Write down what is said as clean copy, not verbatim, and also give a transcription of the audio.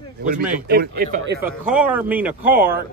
What you mean? If a car mean a car,